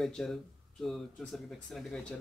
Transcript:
ఇచ్చారు. చూసారు కదా, ఎక్సలెంట్గా ఇచ్చారు.